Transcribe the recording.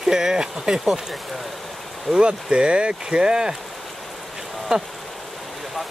けえよ。うわ、でけえ。